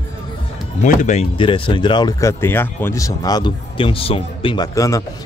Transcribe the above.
Muito bem, direção hidráulica, tem ar-condicionado, tem um som bem bacana.